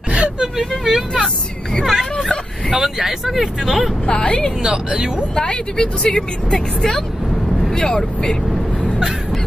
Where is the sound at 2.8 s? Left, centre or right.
Centre.